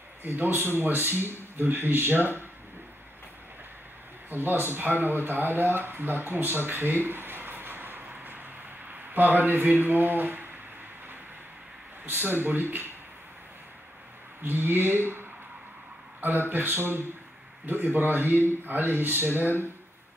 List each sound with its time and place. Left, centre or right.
0.2 s speech: right
4.3 s speech: right
12.1 s speech: right
14.4 s speech: right
16.4 s speech: right
19.4 s speech: left